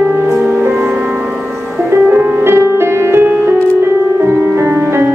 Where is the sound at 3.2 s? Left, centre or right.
Right.